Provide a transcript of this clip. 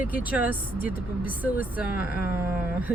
Який час діти побісилися.